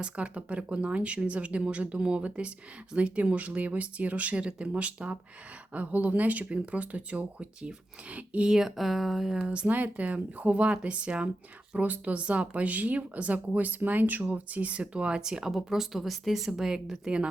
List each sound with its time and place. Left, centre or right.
0.0 s speech: right
8.4 s speech: centre